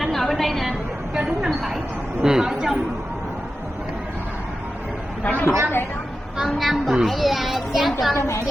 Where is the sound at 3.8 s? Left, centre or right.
Right.